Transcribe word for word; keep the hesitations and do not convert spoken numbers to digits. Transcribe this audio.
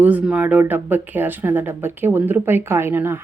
Use ಮಾಡೋ ಡಬ್ಬಕ್ಕೆ, ಅರಿಶಿಣದ ಡಬ್ಬಕ್ಕೆ ಒಂದು ರೂಪಾಯಿ ಕಾಯಿನನ್ನು.